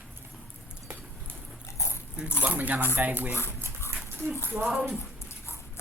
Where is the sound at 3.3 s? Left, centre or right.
Left.